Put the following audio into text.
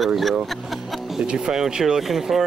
There we go. Did you find what you're looking for?